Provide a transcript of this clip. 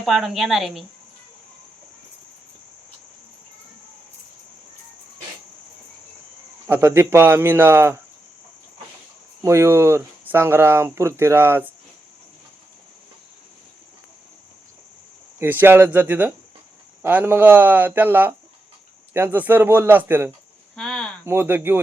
पाडून घेणार आहे मी. आता दीपा, मीना, मयूर, संग्राम, पृथ्वीराज हे शाळेत जाते आणि मग त्यांना त्यांचं सर बोललं असते मोदक घेऊन.